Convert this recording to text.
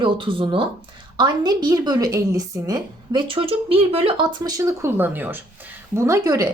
30'unu, anne 1 bölü 50'sini ve çocuk 1 bölü 60'ını kullanıyor. Buna göre